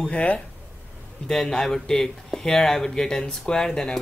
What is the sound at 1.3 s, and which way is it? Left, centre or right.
Speech, centre.